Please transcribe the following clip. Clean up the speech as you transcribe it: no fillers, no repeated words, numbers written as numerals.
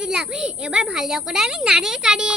দিলাম। এবার ভালো করে আমি নাড়িয়ে চাড়িয়ে।